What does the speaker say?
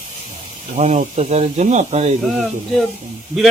ওখানে অত্যাচারের জন্য আপনারা এই দেশে চলে যে।